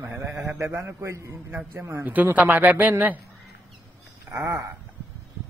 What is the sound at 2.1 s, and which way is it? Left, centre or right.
Speech, right.